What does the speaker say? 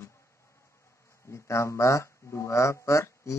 Ditambah 2 per